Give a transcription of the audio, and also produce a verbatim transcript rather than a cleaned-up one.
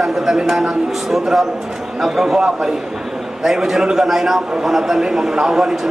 తండ్రి నాయన, నీకు స్తోత్రాలు నా ప్రభు. మరి దైవజనులుగా నాయన ప్రభు నా తండ్రి మమ్మల్ని ఆహ్వానించిన.